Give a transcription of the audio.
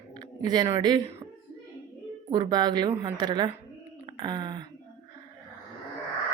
ಇದೆ ನೋಡಿ ಊರು ಬಾಗಿಲು ಅಂತಾರಲ್ಲ.